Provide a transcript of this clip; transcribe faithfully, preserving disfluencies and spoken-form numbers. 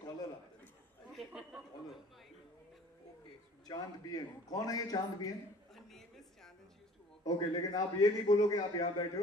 Caller. Caller. Chand B N. कौन है ये चांद B N? Her name is Chand and she used to work. Okay, लेकिन आप ये नहीं बोलोगे आप यहाँ बैठे हो।